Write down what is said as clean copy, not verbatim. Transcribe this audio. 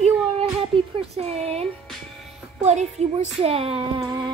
You are a happy person. What if you were sad?